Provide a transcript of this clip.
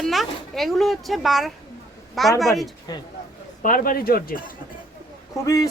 না, এগুলো হচ্ছে বারবারি। হ্যাঁ, বারবারি জর্জেট, খুবই।